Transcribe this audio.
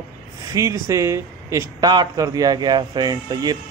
फिर से स्टार्ट कर दिया गया है फ्रेंड्स। तो ये।